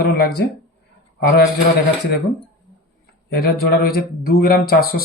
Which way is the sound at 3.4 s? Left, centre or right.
Left.